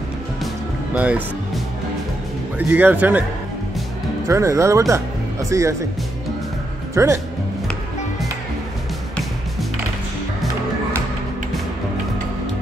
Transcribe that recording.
Nice. You gotta turn it. Turn it. Dale vuelta. Así, así. Turn it.